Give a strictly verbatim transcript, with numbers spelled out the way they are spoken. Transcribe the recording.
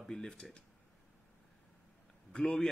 Be lifted. Glory.